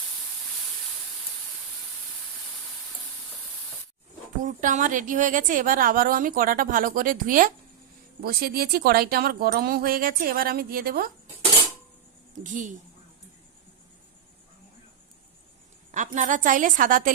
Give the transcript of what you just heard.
পুরটা আমার রেডি হয়ে গেছে। এবার আবারও আমি কড়াটা ভালো করে ধুয়ে বসিয়ে দিয়েছি। কড়াইটা আমার গরমও হয়ে গেছে। এবার আমি দিয়ে দেব ঘি। আপনারা চাইলে সাদা তেল।